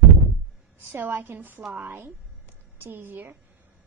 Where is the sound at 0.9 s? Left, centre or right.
Right.